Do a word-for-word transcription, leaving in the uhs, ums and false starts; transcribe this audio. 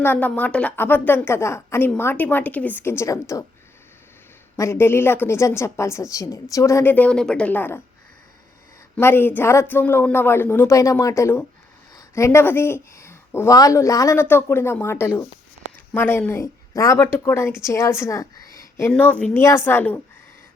అన్న మాటలు అబద్ధం కదా అని మాటి మాటికి విసిగించడంతో మరి డెలీలాకు నిజం చెప్పాల్సి వచ్చింది. చూడండి దేవుని బిడ్డలారా, మరి జారత్వంలో ఉన్న వాళ్ళు నునుపైన మాటలు, రెండవది వాళ్ళు లాలనతో కూడిన మాటలు, మనల్ని రాబట్టుకోవడానికి చేయాల్సిన ఎన్నో విన్యాసాలు.